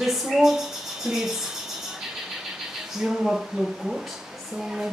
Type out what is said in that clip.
The small pleats will not look good, so maybe.